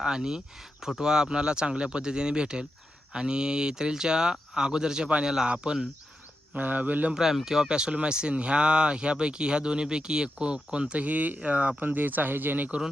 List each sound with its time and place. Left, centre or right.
0.0 s speech: centre
6.5 s speech: right
7.1 s speech: centre
11.0 s speech: right
11.8 s speech: right